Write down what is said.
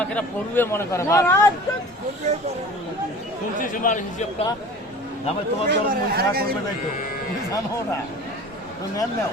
এটা পড়বে মনে করে বাপ। শুনছিস আমার হিসেবটা? আমি তোমার দরদ মই ছাড়া করবে নাই তো, তুমি জানো না তো নেন নাও।